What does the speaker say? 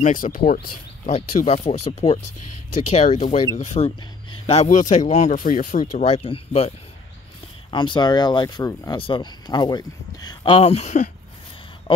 Make supports, like 2x4 supports to carry the weight of the fruit. Now, it will take longer for your fruit to ripen, but I'm sorry, I like fruit, so I'll wait.